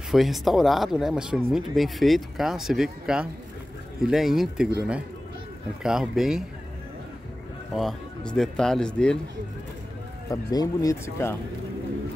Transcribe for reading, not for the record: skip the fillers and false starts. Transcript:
Foi restaurado, né? Mas foi muito bem feito o carro. Você vê que o carro, ele é íntegro, né? Um carro bem... Ó, os detalhes dele. Tá bem bonito esse carro.